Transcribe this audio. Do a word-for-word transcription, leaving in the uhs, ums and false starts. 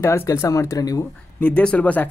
Hours ಕೆಲಸ ಮಾಡ್ತೀರಾ ನೀವು, ನಿದ್ದೆ ಸ್ವಲ್ಪ.